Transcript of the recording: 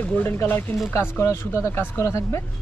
Golden colour কিন্তু কাজ করা, সুতাতে কাজ করা থাকবে।